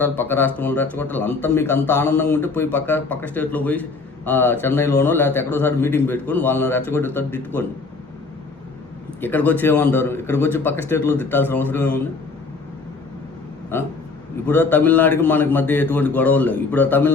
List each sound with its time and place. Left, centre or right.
0.0 s a man's voice: centre
9.2 s a man's voice: centre
14.4 s a man's voice: centre